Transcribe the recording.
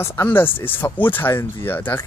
Was anders ist, verurteilen wir. Da